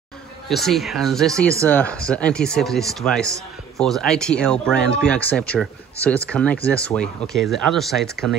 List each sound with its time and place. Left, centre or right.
0.5 s speech: centre